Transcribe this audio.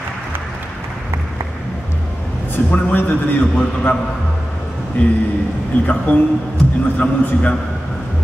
Se pone muy entretenido poder tocar el cajón en nuestra música.